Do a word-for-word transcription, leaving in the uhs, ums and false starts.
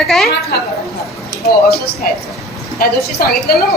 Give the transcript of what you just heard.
काय? खा खा खा. हो, असंच खायचं. त्या दिवशी सांगितलं ना.